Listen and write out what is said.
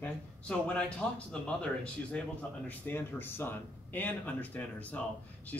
Okay? So when I talk to the mother and she's able to understand her son and understand herself, she